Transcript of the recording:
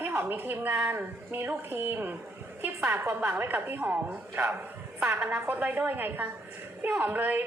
พี่หอมมีทีมงาน มีลูกทีมที่ฝากความหวังไว้กับพี่หอม ครับ ฝากอนาคตไว้ด้วยไงคะพี่หอมเลย